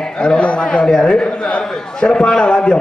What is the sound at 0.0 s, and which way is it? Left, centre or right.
A man's voice, centre.